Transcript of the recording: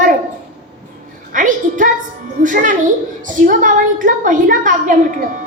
आणि इथंच भूषणाने शिवबावनीतलं पहिलं काव्य म्हटलं.